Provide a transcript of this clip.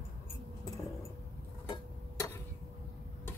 (no speech)